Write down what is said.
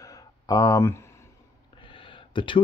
The two